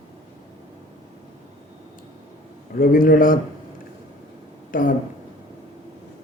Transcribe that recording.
রবীন্দ্রনাথ তাঁর।